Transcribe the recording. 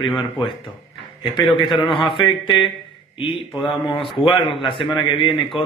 Primer puesto. Espero que esto no nos afecte y podamos jugar la semana que viene con